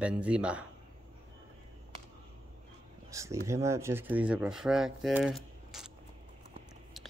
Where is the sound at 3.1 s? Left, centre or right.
Centre.